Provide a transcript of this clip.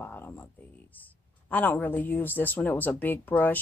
Bottom of these. I don't really use this one. It was a big brush.